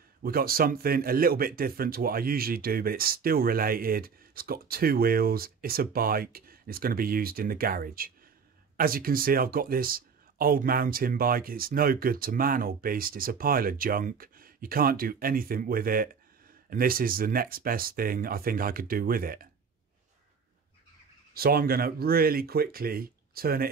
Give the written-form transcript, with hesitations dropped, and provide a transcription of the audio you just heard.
We got something a little bit different to what I usually do, but it's still related. It's got two wheels, it's a bike, and it's going to be used in the garage. As you can see, I've got this old mountain bike. It's no good to man or beast. It's a pile of junk. You can't do anything with it. And this is the next best thing I think I could do with it. So I'm going to really quickly turn it